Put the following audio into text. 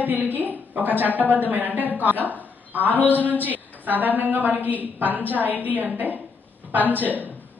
పంచాయతీలకి ఒక చట్టబద్ధమైన, అంటే ఆ రోజు నుంచి సాధారణంగా మనకి పంచాయతీ అంటే పంచ్.